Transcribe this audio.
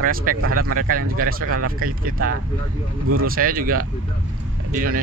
Respect terhadap mereka yang juga respect terhadap kita. Guru saya juga di Indonesia.